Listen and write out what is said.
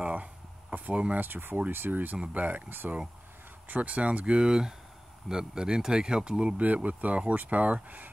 A Flowmaster 40 series on the back. So truck sounds good. That intake helped a little bit with horsepower.